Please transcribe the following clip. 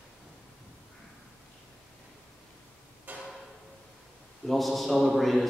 We also celebrate a